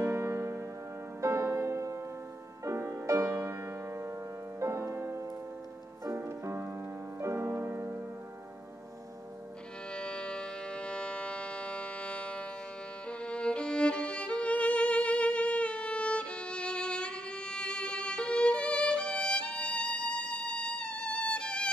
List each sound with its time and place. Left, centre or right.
0.0 s music: right
9.9 s civil defense siren: centre
13.2 s music: centre